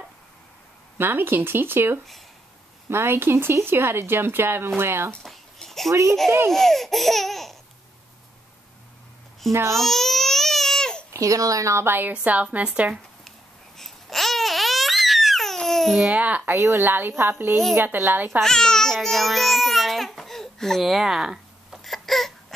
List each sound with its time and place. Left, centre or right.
0.9 s speech: right
5.2 s a sound: centre
5.9 s a child's voice: right
6.5 s laughter: centre
9.5 s speech: right
9.8 s babbling: centre
11.1 s a child's voice: right
11.9 s a woman's voice: right
13.7 s babbling: centre
16.1 s a woman's voice: right
16.5 s a woman's voice: right
18.4 s speech: centre
18.9 s babbling: centre